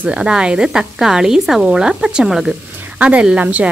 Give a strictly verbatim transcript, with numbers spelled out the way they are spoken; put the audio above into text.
അതായത് തക്കാളി, സവോള, പച്ചമുളക്, അതെല്ലാം ചേർത്ത്.